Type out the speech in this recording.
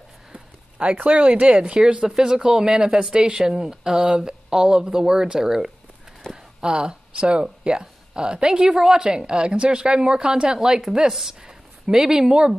I clearly did. Here's the physical manifestation of all of the words I wrote. So, yeah. Thank you for watching. Consider subscribing more content like this. Maybe more.